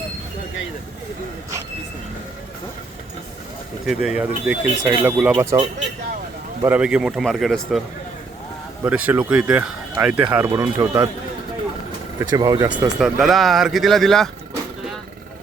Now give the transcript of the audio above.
इथे या देखील साईडला गुलाबाचा बऱ्यापैकी मोठं मार्केट असतं. बरेचसे लोक इथे आयते हार बनवून ठेवतात, त्याचे भाव जास्त असतात. दादा, हार कितीला दिला?